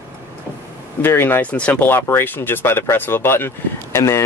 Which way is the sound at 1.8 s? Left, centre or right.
Left.